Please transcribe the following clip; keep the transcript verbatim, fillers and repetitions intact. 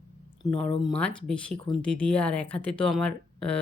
নরম মাছ বেশি খুন্তি দিয়ে আর এক হাতে তো আমার।